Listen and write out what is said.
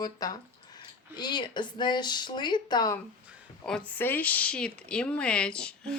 І знайшли там оцей щит і меч.